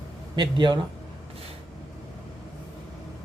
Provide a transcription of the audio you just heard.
เม็ดเดียวเนาะ